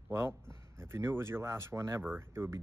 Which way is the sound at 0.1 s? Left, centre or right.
Right.